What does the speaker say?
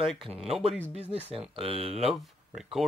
Like nobody's business and I love recording.